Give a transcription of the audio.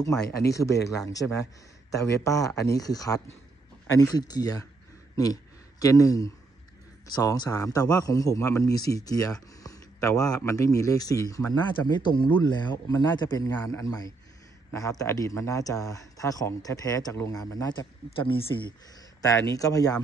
ใหม่ อันนี้คือเบรกหลังใช่ไหมแต่เวสป้าอันนี้คือคลัตช์ อันนี้คือเกียร์ นี่เกียร์1 2 3แต่ว่าของผมอะมันมี4เกียร์ แต่ว่ามันไม่มีเลข4มันน่าจะไม่ตรงรุ่นแล้วมันน่าจะเป็นงานอันใหม่ นะครับแต่อดีตมันน่าจะถ้าของแท้ๆจากโรงงานมันน่าจะมี4แต่อันนี้ก็พยายาม